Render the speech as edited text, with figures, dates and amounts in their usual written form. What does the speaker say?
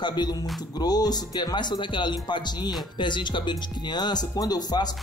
Cabelo muito grosso, que é mais só daquela limpadinha, pezinho de cabelo de criança. Quando eu faço,